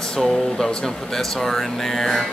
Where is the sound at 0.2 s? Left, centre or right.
Centre.